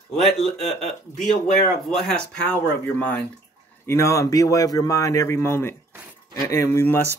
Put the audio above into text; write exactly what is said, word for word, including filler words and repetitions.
Let uh, uh, be aware of what has power of your mind, you know, and be aware of your mind every moment. And, and we must.